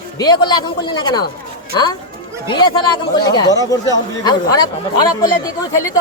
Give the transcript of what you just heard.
বিয়ে করলে এখন করলি না কেন? হ্যাঁ, বিয়ে ছাড়া এখন করলি কেন? ধরা পড়ছে, এখন বিয়ে। ধরা পড়লে যে কোনো ছেলে তো।